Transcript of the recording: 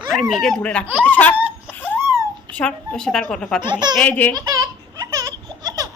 আরে মেরে ধরে রাখতে, সর সর, তোর সাথে আর কোনো কথা নেই। এই যে।